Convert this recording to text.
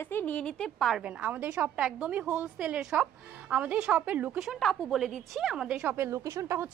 নিয়ে নিতে পারবেন। আমাদের শপটা একদমই হোলসেলের শপ। আমাদের শপের লোকেশনটা আপু বলে দিচ্ছি। আমাদের শপের লোকেশনটা হচ্ছে